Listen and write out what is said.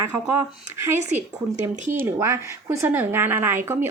เขาก็ให้สิทธิ์คุณเต็มที่หรือว่าคุณเสนองานอะไรก็มี